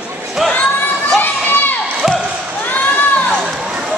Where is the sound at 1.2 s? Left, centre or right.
Left.